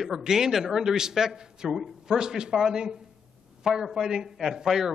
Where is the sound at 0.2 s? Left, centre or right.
Centre.